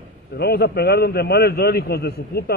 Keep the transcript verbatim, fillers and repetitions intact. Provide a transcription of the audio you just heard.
Les vamos a pegar donde más les duele, hijos de su puta.